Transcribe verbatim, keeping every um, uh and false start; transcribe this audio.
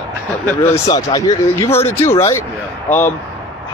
It really sucks. I hear you've heard it too, right? Yeah. Um,